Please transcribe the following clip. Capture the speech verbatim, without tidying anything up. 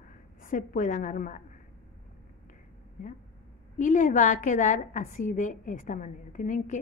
se puedan armar, ¿ya? Y les va a quedar así de esta manera. Tienen que